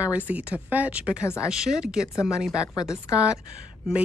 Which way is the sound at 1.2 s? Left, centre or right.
Left.